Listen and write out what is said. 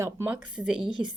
Yapmak size iyi.